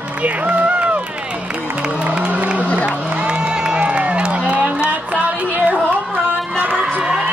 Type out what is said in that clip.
Yeah! And that's out of here. Home run number 20.